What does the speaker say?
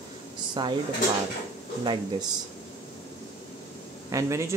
sidebar like this. And when you